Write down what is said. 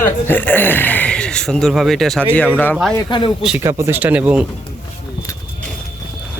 সুন্দরভাবে এটা সাজিয়ে আমরা শিক্ষা প্রতিষ্ঠান এবং।